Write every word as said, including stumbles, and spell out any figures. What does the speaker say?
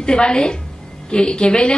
Vale que, que velen.